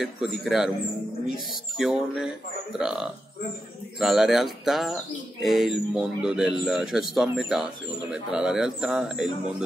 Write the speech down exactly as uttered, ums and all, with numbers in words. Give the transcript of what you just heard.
Cerco di creare un mischione tra, tra la realtà e il mondo del... cioè sto a metà, secondo me, tra la realtà e il mondo.